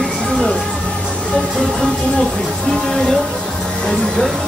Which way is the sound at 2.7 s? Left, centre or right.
Centre.